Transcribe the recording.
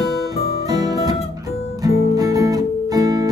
(no speech)